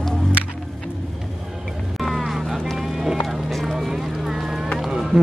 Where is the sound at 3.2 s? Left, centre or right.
Centre.